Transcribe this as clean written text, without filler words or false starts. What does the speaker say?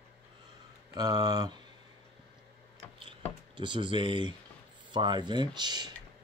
This is a 5-inch.